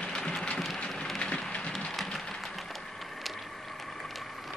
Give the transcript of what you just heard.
(no speech)